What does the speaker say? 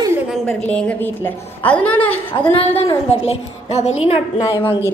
இல்லை நண்பர்களே எங்கள் வீட்டில். அதனால தான் நண்பர்களே நான் வெளிநாட்டு நாயை வாங்கியிருக்கேன்.